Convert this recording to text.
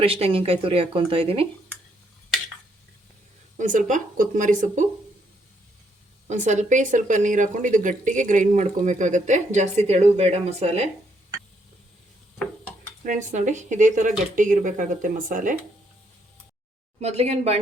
Fresh ತೆಂಗಿನಕಾಯಿ ತುರಿ ಹಾಕ್ಕೊತಾ ಇದ್ದೀನಿ. ಒಂದು ಸ್ವಲ್ಪ ಕೊತ್ತಂಬರಿ ಸೊಪ್ಪು, ಒಂದು ಸ್ವಲ್ಪ ಸ್ವಲ್ಪ ನೀರು ಹಾಕ್ಕೊಂಡು ಇದು ಗಟ್ಟಿಗೆ ಗ್ರೈಂಡ್ ಮಾಡ್ಕೊಬೇಕಾಗತ್ತೆ. ಜಾಸ್ತಿ ತೆಳು ಬೇಡ ಮಸಾಲೆ. ಫ್ರೆಂಡ್ಸ್ ನೋಡಿ, ಇದೇ ಥರ ಗಟ್ಟಿಗಿರಬೇಕಾಗತ್ತೆ ಮಸಾಲೆ. ಮೊದಲಿಗೆ ಒಂದು ಬಾಣಲಿ.